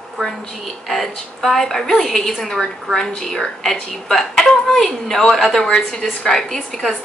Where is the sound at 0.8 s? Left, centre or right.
Centre.